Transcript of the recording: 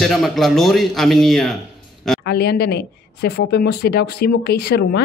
Saida mak la lori ami-nia. Aleinde ne'e, SEFOPE mós seidauk simu keixa ruma.